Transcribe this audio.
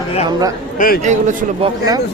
আমরা এগুলো ছিল বকনা।